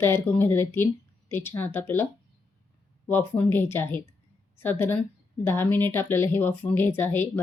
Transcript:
तयार करून घेतले 3, ते छान आता आपल्याला वाफवून घ्यायचे आहेत. साधारण 10 मिनिट आपल्याला हे वाफवून घ्यायचं आहे.